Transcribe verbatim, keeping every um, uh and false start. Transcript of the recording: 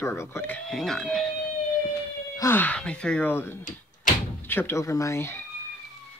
Door real quick. Hang on. Ah, my three-year-old tripped over my